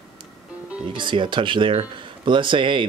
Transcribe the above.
You can see I touched there. But let's say, hey,